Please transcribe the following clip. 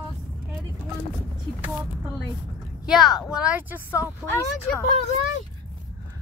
Eric wants Chipotle. Yeah, well, I just saw police I want car. Chipotle.